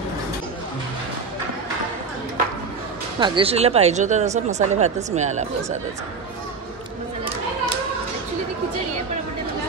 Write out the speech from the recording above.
भाग्यश्रीला पाहिजे होता तसं मसाले भातच मिळाला प्रसादाचा. ॲक्च्युली ती खिचडी आहे, पण आपण त्याला.